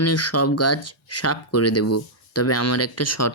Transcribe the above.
সব গাছ সাফ করে দেব, তবে আমার একটা শর্ত।